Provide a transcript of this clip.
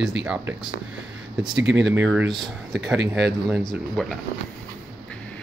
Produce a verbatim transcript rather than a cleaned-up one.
Is the optics. It's to give me the mirrors, the cutting head, lens, and whatnot.